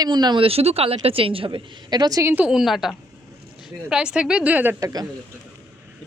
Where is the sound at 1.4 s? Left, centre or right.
Right.